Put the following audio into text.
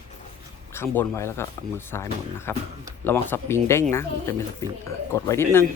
ข้างบนไว้แล้วก็เอามือซ้ายหมุนนะครับ ระวังสปริงเด้งนะมันจะมีสปริงกดไว้นิดนึง